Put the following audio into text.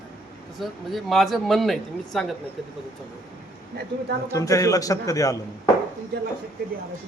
तसं म्हणजे माझं म्हणणं आहे ते मी सांगत नाही कधीपासून चालू आहे. नाही, तुम्ही तालुका तुमच्या हे लक्षात कधी आलं मग? तुमच्या लक्षात कधी आलं?